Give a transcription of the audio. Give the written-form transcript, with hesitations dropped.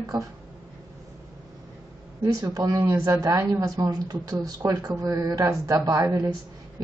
Здесь выполнение заданий, возможно, тут сколько вы раз добавились.